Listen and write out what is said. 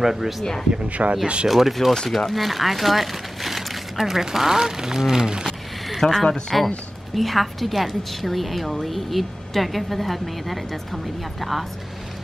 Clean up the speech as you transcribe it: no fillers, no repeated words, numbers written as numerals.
Red Rooster, if you haven't tried this shit. What have you also got? And then I got a Ripper. Tell us about the sauce. And you have to get the chili aioli. You don't go for the herb mayo that it does come with. You have to ask.